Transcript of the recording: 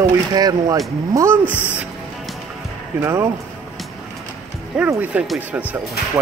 We've had in like months, you know? Where do we think we spent so